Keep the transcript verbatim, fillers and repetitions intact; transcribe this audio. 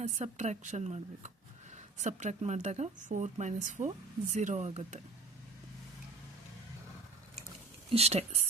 Subtraction ಮಾಡಬೇಕು. Subtract ಮಾಡಿದಾಗ four minus four zero ಆಗುತ್ತೆ. ಇಷ್ಟೇ.